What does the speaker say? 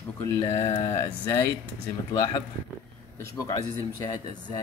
تشبك الزايد زي ما تلاحظ، تشبك عزيزي المشاهد الزايد.